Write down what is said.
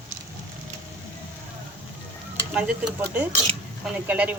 மஞ்சத்தூள் போட்டு கொஞ்சம் கிளறி.